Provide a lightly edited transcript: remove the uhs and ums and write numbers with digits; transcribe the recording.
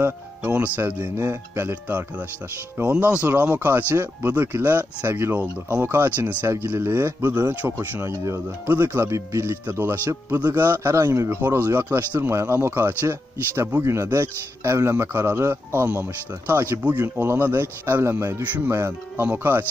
Ve onu sevdiğini belirtti arkadaşlar. Ve ondan sonra Amokachi Bıdık ile sevgili oldu. Amokachi'nin sevgililiği Bıdık'ın çok hoşuna gidiyordu. Bıdık'la birlikte dolaşıp Bıdık'a herhangi bir horozu yaklaştırmayan Amokachi işte bugüne dek evlenme kararı almamıştı. Ta ki bugün olana dek evlenmeyi düşünmeyen Amokachi.